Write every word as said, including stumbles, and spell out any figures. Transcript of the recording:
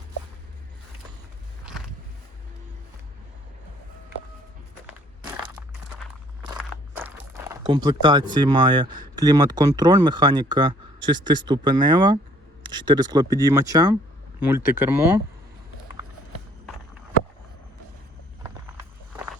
В комплектації має клімат-контроль, механіка шестиступенева, чотири склопідіймача, мультикермо.